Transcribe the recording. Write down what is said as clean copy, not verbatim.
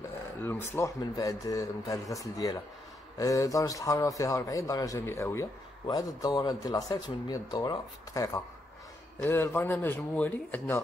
للمصلوح من بعد الغسل ديالها. درجه الحرارة فيها 40 درجه مئوية، وعدد الدورات ديال العصير 800 دوره في الدقيقة. البرنامج الموالي عندنا.